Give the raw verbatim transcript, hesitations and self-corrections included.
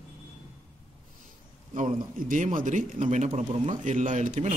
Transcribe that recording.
அவ்வளோதான். இதே மாதிரி நம்ம என்ன பண்ண போகிறோம்னா எல்லா எழுத்தையுமே.